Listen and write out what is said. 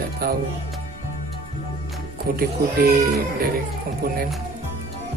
Tahu kode-kode dari komponen.